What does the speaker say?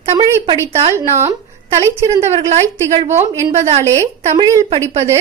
தமிழை படித்தால் நாம் தலைச்சிறந்தவர்களாய் திகழ்வோம் என்பதாலே தமிழில் படிப்பது.